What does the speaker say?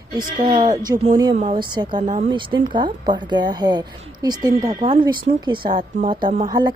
इसका जो मौनी अमावस्या का नाम इस दिन का पड़ गया है। इस दिन भगवान विष्णु के साथ माता महालक्ष्मी।